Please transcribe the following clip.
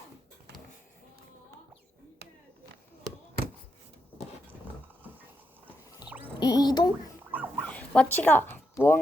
이동? 마치가.